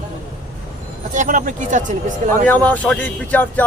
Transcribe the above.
আচ্ছা, এখন আপনি কি চাচ্ছেন? আমি আমার সঠিক বিচার চাই।